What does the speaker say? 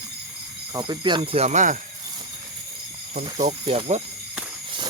เขาไปเปลี่ยนเสื้อมา ฝนตกเปียกเบิด